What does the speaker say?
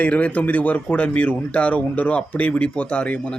29 వరకు కూడా మీరు ఉంటారో ఉండరో, అప్పుడే విడిపోతారేమో.